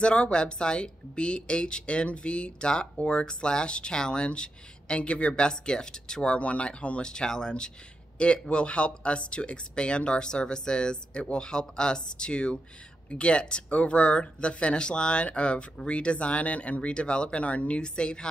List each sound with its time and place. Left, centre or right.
0.0 s speech: left